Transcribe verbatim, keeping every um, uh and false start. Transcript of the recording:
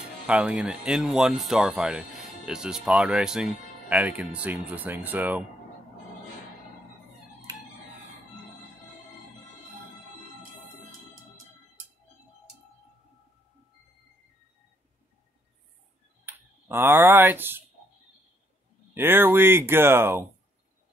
Piling in an N one Starfighter. Is this pod racing? Anakin seems to think so. Alright. Here we go.